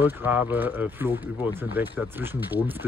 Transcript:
Rabe flog über uns hinweg, dazwischen brunfte.